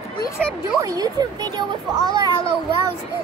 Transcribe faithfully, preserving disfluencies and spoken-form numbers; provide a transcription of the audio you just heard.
We should do a YouTube video with all our L O Ls.